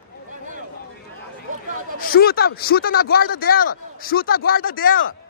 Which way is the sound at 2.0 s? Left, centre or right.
Left.